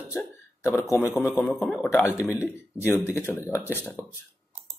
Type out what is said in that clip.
হচ্ছে, তারপরে কমে কমে কমে কমে ওটা আলটিমেটলি জিরোর দিকে চলে যাওয়ার চেষ্টা করছে।